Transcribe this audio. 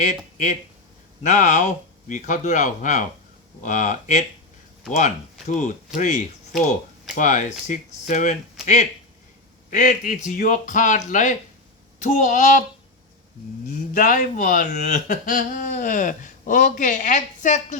8 8. Now we count to now 8 1 2 3 4 5 6 7 8. 8 is your card, right? Two of diamond. Okay, exactly.